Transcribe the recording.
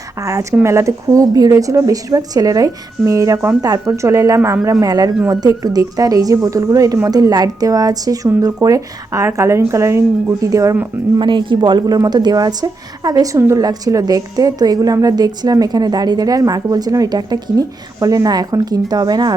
আর আজকে মেলাতে খুব ভিড় হয়েছিল, বেশিরভাগ ছেলেরাই, মেয়েরা কম। তারপর চলে এলাম আমরা মেলার মধ্যে একটু দেখতে। আর এই যে বোতলগুলো, এটার মধ্যে লাইট দেওয়া আছে সুন্দর করে, আর কালারিং কালারিং গুটি দেওয়ার মানে কি বলগুলোর মতো দেওয়া আছে, আর বেশ সুন্দর লাগছিল দেখতে। তো এগুলো আমরা দেখছিলাম এখানে দাঁড়িয়ে দাঁড়িয়ে। আর মাকে বলছিলাম এটা একটা কিনি, বলে না এখন কিনতে হবে না।